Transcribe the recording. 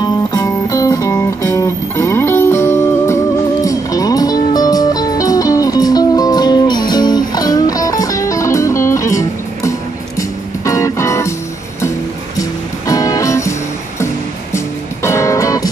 (no speech)